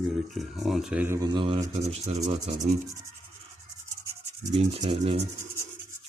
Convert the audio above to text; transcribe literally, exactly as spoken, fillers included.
Görüntü. on T L bunda var arkadaşlar, bakalım. bin T L.